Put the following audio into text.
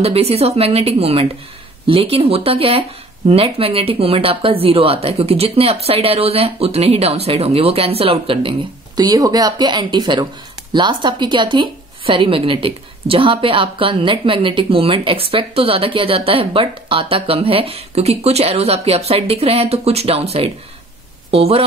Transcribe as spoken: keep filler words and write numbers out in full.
The basis of magnetic moment. लेकिन होता क्या है, net magnetic moment आपका जीरो आता है, क्योंकि जितने अपसाइड एरोज हैं उतने ही डाउन साइड होंगे, वो कैंसिल आउट कर देंगे। तो ये हो गया आपके एंटीफेरो। लास्ट आपकी क्या थी, फेरी मैग्नेटिक, जहां पे आपका net magnetic moment expect तो ज्यादा किया जाता है बट आता कम है, क्योंकि कुछ एरोज आपके अपसाइड दिख रहे हैं तो कुछ down side. Overall.